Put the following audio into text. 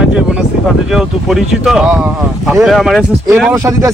যাবো না, সিফাতে যেহেতু পরিচিত, আপনি আমার এই ভরসা দিতে।